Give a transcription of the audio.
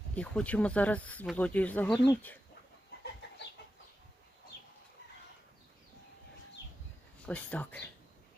І хочемо зараз з Володією загорнути. Ось так.